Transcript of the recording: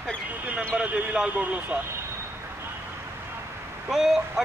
Executive member है देवीलाल गोरलोसा। तो।